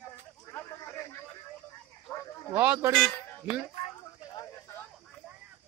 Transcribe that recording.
बहुत बड़ी भीड़।